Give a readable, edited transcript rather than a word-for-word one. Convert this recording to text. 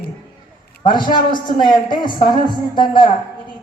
వర్షాలు వస్తున్నాయంటే సహజసిద్ధంగా ఇది.